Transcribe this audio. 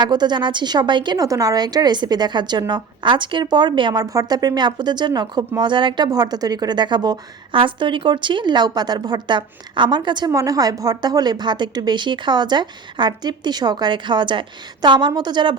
স্বাগত জানাচ্ছি সবাইকে নতুন আরও একটা রেসিপি দেখার জন্য। আজকের পর্বে আমার ভর্তাপ্রেমী আপুদের জন্য খুব মজার একটা ভর্তা তৈরি করে দেখাবো। আজ তৈরি করছি লাউ পাতার ভর্তা। আমার কাছে মনে হয় ভর্তা হলে ভাত একটু বেশি খাওয়া যায় আর তৃপ্তি সহকারে খাওয়া যায়। তো আমার মতো যারা